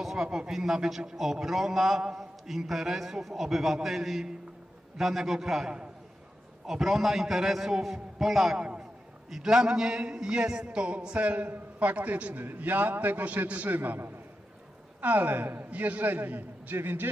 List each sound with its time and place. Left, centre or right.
0.0 s a man's voice: centre
9.3 s a sound: centre; by 12.4 s right
12.4 s a man's voice: right
13.7 s a man's voice: right